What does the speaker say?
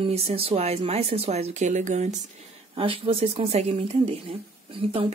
Sensuais, mais sensuais do que elegantes. Acho que vocês conseguem me entender, né? Então,